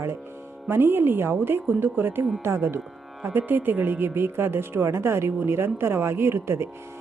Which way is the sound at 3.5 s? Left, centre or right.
Right.